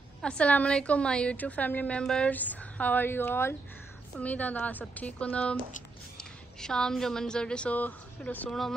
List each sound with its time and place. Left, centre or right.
0.2 s a woman's voice: centre